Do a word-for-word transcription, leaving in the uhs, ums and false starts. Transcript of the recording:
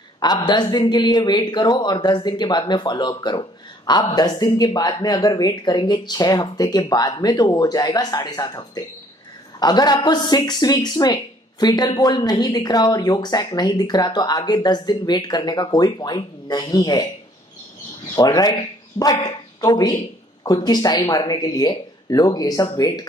आप दस दिन के लिए वेट करो और दस दिन के बाद में फॉलो अप करो। आप दस दिन के बाद में अगर वेट करेंगे छह हफ्ते के बाद में तो वो हो जाएगा साढ़े सात हफ्ते। अगर आपको सिक्स वीक्स में फीटल पोल नहीं दिख रहा और योक सैक नहीं दिख रहा तो आगे दस दिन वेट करने का कोई पॉइंट नहीं है। ऑलराइट, बट तो भी खुद की स्टाइल मारने के लिए लोग ये सब वेट।